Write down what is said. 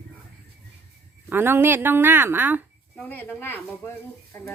เอาน้องเนตรน้องน้ำเอา น้องเนตรน้องหน้ามาเบิ่งกัน.